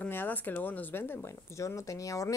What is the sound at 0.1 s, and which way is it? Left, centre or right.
Speech, left.